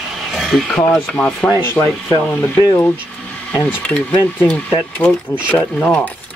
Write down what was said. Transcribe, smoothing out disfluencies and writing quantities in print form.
Because my flashlight fell in the bilge and it's preventing that float from shutting off.